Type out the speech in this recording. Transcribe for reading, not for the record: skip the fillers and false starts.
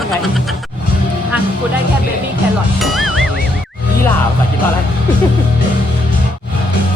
ไง อ่ะ กูได้แค่ baby carrot ยี่หร่าภาษาอังกฤษว่าอะไร